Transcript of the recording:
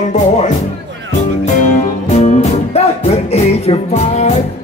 Boy, at the age of 5.